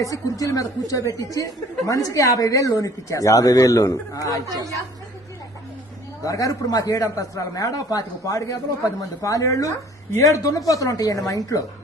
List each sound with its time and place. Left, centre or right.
0.0 s speech: left
4.4 s a woman's voice: right
6.2 s speech: left